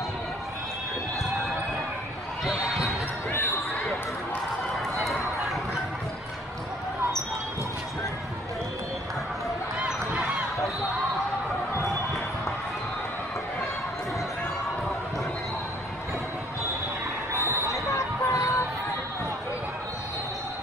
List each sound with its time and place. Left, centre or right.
4.7 s a sound: centre
9.8 s run: centre
17.6 s basketball bounce: left